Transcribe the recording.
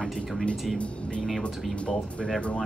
MIT community, being able to be involved with everyone.